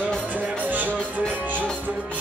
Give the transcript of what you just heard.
Je t'aime, je t'aime, je t'aime.